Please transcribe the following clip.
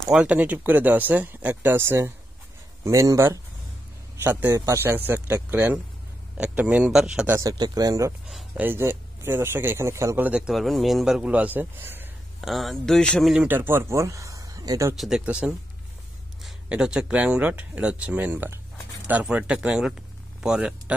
Alternative করে দেওয়া আছে। একটা আছে মেন বার, সাথে পাশে আছে একটা ক্র্যান, একটা মেন বার, সাথে আছে একটা ক্র্যান রড। এই যে প্রিয় দর্শক, এখানে খেয়াল করলে দেখতে পারবেন মেন বারগুলো আছে 200 মিলিমিটার পর পর। এটা হচ্ছে দেখতেছেন, এটা হচ্ছে ক্র্যাঙ্ক রড, এটা হচ্ছে মেন বার, তারপর একটা ক্র্যাঙ্ক রড, পর একটা।